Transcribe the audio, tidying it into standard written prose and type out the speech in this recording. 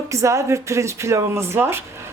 Güzel bir pirinç pilavımız var.